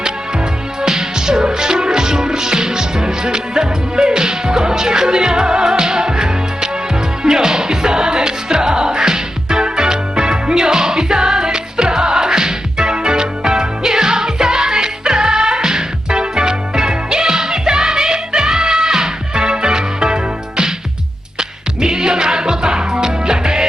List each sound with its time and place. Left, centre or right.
0.8 s music: right